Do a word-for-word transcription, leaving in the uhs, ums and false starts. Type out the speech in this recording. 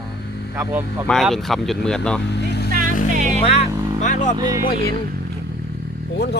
ครับผมขอบคุณ มา ครับ จนค่ำจนมืดเนาะ ติดตามแต่ ผมมามารอบนึงก็เห็นโหนเขา